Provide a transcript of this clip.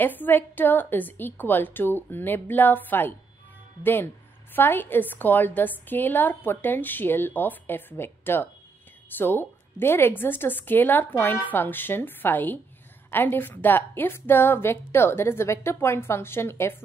F vector is equal to nabla phi, then phi is called the scalar potential of F vector. So there exists a scalar point function phi, and if the vector, that is the vector point function f